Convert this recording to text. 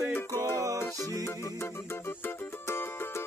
Pentecoste.